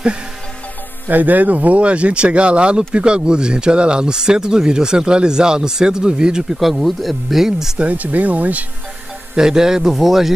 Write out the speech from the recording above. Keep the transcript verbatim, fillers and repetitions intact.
A ideia do voo é a gente chegar lá no Pico Agudo, gente. Olha lá, no centro do vídeo. Vou centralizar, ó, no centro do vídeo o Pico Agudo. É bem distante, bem longe. E a ideia do voo é a gente